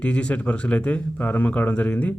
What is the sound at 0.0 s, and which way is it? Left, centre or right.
Speech, centre.